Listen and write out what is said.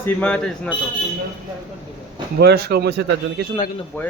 সীমা এটা না তো বয়স কম হয়েছে, তার জন্য কিছু না, কিন্তু বয়স।